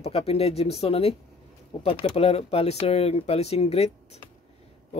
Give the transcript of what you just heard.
Pakapinday gemstone ani. Upat ka polishing grit.